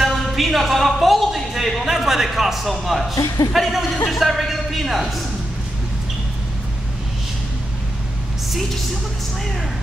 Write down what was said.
Selling peanuts on a folding table, and that's why they cost so much. How do you know he didn't just have regular peanuts? See, just deal with this later.